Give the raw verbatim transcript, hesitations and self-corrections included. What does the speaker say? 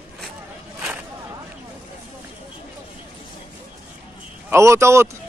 Olha o outro, olha o outro.